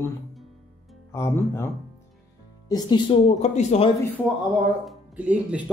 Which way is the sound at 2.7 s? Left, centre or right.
Centre.